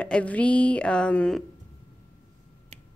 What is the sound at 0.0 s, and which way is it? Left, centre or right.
Speech, centre.